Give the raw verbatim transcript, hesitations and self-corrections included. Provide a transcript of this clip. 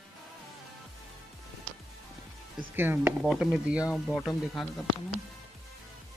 इसके बॉटम में दिया, बॉटम दिखा देता आपको मैं।